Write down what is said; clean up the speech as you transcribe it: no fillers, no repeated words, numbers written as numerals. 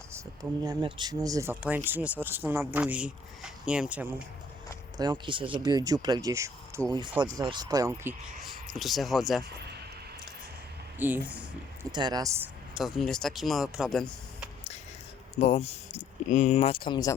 Zapomniałem, jak to się nazywa. Pajęczynę cały czas mam na buzi. Nie wiem czemu. Pająki sobie zrobiły dziuplę gdzieś tu i wchodzę cały czas w pająki. I tu sobie chodzę. I teraz to jest taki mały problem, bo matka mi